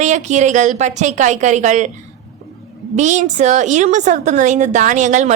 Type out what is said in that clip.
நிறைய கீரைகள், பச்சை காய்கறிகள், பீன்ஸு, இரும்பு சத்து நிறைந்த தானியங்கள்.